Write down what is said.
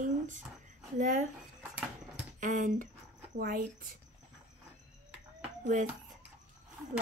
Left and white with.